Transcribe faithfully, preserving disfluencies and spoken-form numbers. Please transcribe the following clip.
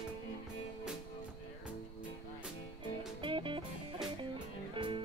(no speech)